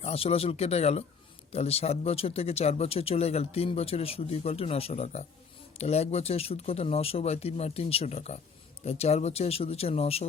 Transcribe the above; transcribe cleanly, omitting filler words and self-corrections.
আসল আসল কেটে গেল। তাহলে 7 বছর থেকে 4 বছর চলে গেল, 3 বছরের সুদ ইকুয়াল টু 900 টাকা। তাহলে এক বছরের সুদ কত? 900 বাই 3 মানে 300 টাকা। তাহলে 4 বছরের সুদ হচ্ছে 900।